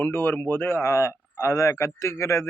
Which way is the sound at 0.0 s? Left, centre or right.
Left.